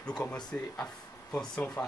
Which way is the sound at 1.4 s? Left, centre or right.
Centre.